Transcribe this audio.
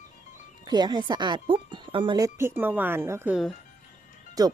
เคลียร์ให้สะอาดปุ๊บ เอาเมล็ดพริกมาหว่านก็คือ จบ